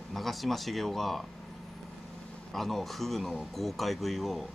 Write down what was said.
長嶋茂雄があのフグの豪快食いを。